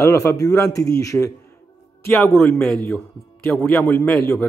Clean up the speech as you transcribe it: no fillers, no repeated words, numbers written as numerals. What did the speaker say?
Allora Fabio Duranti dice: ti auguro il meglio, ti auguriamo il meglio per